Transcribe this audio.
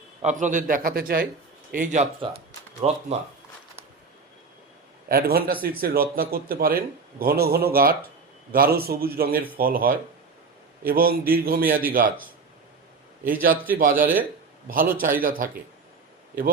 আপনাদের দেখাতে চাই এই যাত্রা রত্না, অ্যাডভান্টা সিডসের রত্না করতে পারেন। ঘন ঘন গাছ, গাঢ় সবুজ রঙের ফল হয় এবং দীর্ঘমেয়াদী গাছ। এই জাতটি বাজারে ভালো চাহিদা থাকে। এবং